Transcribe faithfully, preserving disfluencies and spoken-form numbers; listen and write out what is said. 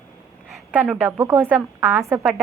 తను డబ్బు కోసం ఆశపడ్డ.